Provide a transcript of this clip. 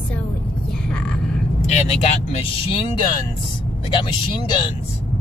So, yeah. And they got machine guns. They got machine guns.